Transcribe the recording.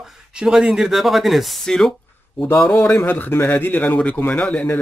شنو غادي ندير دابا؟ غادي نهز السيلو، وضروري من هذه الخدمة هذه اللي غنوريكم أنا، لأن.